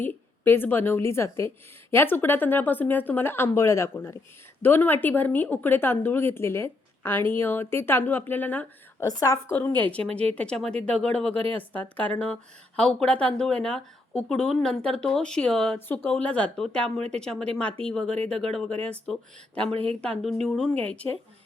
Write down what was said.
Page बनवली जाते. याच उकड्या तांदळापासून मी आज तुम्हाला आंबोळ्या दाखवणार आहे. 2 वाटीभर मी उकडे तांदूळ घेतलेले आहेत आणि ते तांदूळ आपल्याला ना साफ करून घ्यायचे, म्हणजे त्याच्यामध्ये दगड वगैरे असतात, कारण हा उकडा तांदूळ आहे ना उकडून नंतर तो सुकवला जातो, त्यामुळे त्याच्यामध्ये माती वगैरे दगड वगैरे असतो, त्यामुळे हे तांदूळ निवडून घ्यायचे.